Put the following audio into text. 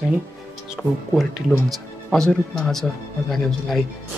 चाहिँ यसको क्वालिटी लो हुन्छ। अझ रूपमा अझ मजाले हजुरलाई।